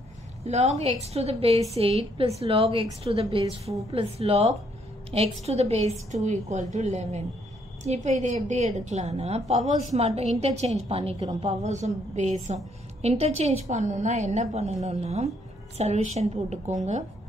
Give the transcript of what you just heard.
Log x to the base 8 plus log x to the base 4 plus log x to the base 2 equal to 11. இப்போ இதை எப்படி எடுக்கலாம்னா, powers மட்டும் interchange பண்ணிக்கிறோம். பவர்ஸும் பேஸும் interchange பண்ணணும்னா என்ன பண்ணணும்னா, சொல்யூஷன் போட்டுக்கோங்க.